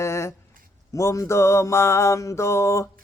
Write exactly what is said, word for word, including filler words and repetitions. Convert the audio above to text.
몸도 마음도.